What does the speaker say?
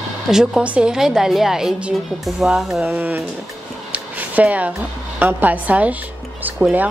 Je conseillerais d'aller à Edu pour pouvoir faire un passage scolaire.